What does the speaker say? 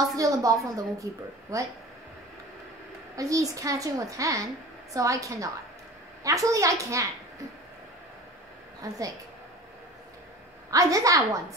I'll steal the ball from the goalkeeper. What? But he's catching with hand, so I cannot. Actually, I can. I think. I did that once.